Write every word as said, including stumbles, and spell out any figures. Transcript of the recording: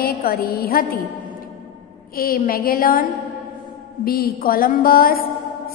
કરી હતી? એ મેગેલન, બી કોલમ્બસ.